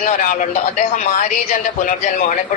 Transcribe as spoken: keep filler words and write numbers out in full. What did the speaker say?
ഒരാളുണ്ട്. അദ്ദേഹം മാരീചന്റെ പുനർജന്മമാണ്.